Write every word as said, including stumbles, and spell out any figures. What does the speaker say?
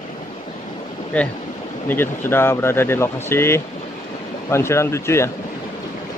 Oke, ini kita sudah berada di lokasi Pancuran tujuh ya.